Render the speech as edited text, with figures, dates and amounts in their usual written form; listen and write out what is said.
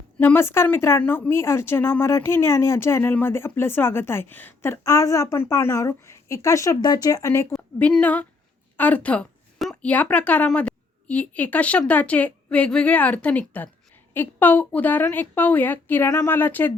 नमस्कार मित्रांनो, मी अर्चना, मराठी ज्ञान या चॅनलमध्ये आपलं स्वागत आहे. तर आज आपण पाहणार आहोत एका शब्दाचे अनेक भिन्न अर्थ. या प्रकारामध्ये एका शब्दाचे वेगवेगळे अर्थ निघतात. उदाहरण एक पाहूया. किराणा मालाचे.